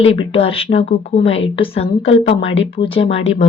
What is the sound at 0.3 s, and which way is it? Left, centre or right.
A woman's voice, left.